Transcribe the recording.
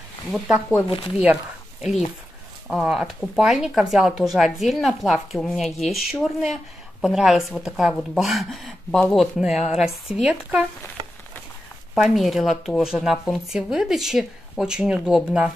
Вот такой вот верх, лиф от купальника. Взяла тоже отдельно. Плавки у меня есть черные. Понравилась вот такая вот болотная расцветка. Померила тоже на пункте выдачи. Очень удобно.